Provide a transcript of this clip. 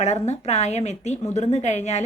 വളർന്ന് പ്രായമെത്തി മുതിർന്നു കഴിഞ്ഞാൽ.